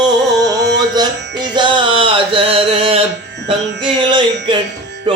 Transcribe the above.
நிசாசர தங்கிலை ghetto.